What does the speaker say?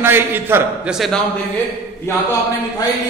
Ether जैसे नाम देंगे, या तो आपने मिथाइल।